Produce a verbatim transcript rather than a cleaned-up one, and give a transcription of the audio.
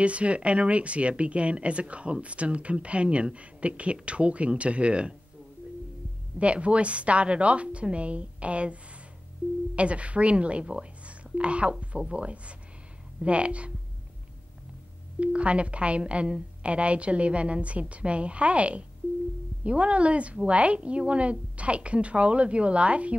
Her anorexia began as a constant companion that kept talking to her. That voice started off to me as, as a friendly voice, a helpful voice that kind of came in at age eleven and said to me, hey, you want to lose weight? You want to take control of your life? You